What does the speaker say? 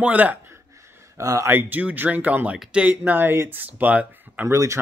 More of that. I do drink on like date nights, but I'm really trying.